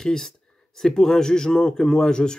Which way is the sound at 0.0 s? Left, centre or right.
Centre.